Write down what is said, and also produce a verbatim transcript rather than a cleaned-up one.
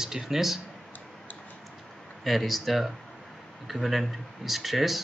Stiffness. Here is the equivalent stress.